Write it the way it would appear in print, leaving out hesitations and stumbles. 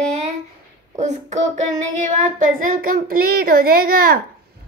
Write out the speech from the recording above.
हैं, उसको करने के बाद पजल कंप्लीट हो जाएगा।